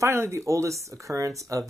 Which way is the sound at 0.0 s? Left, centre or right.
Right.